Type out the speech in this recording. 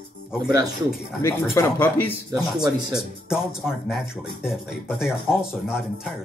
Okay, but that's true. Making fun of puppies, that's true what he said. Dogs aren't naturally deadly, but they are also not entirely.